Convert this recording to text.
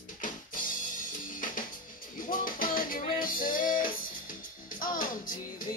You won't find your answers on TV.